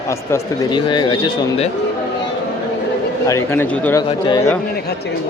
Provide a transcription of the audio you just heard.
আস্তে আস্তে দেরি হয়ে গেছে সন্ধে। আর এখানে জুতো রাখার জায়গা।